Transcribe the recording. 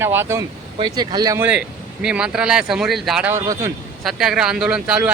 वाचवून पैसे खाल्ल्यामुळे मी मंत्रालयासमोरील झाडावर बसून सत्याग्रह आंदोलन चालू आहे.